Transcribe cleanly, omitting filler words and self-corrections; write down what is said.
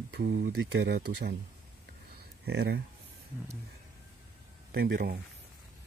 1300-an. Ya era. Ping piro mau?